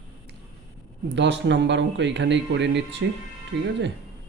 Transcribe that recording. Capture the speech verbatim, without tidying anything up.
দশ নাম্বার অঙ্ক এইখানেই করে নিচ্ছি, ঠিক আছে?